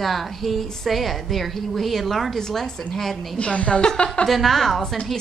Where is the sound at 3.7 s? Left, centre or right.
Centre.